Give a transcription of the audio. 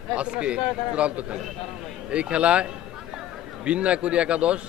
আজকে চূড়ান্ত খেলা। এই খেলায় বিন্নাকুড়ি একাদশ।